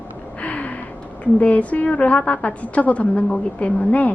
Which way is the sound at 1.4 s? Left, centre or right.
Left.